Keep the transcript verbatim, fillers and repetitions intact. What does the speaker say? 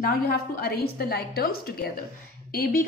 Now you have to arrange the like terms together. A B.